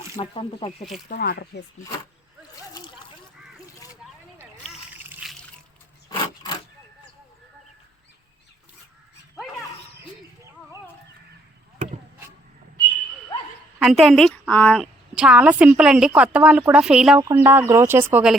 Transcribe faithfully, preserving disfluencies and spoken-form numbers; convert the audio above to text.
మట్టి అంతా తడిచేటట్టుగా వాటర్ చేసుకుంటే. అంతే అండి. చాలా సింపుల్ అండి. కొత్త వాళ్ళు కూడా ఫెయిల్ అవ్వకుండా గ్రో చేసుకోగలిగే.